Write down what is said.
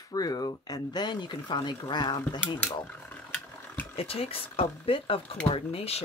Through, and then you can finally grab the handle. It takes a bit of coordination.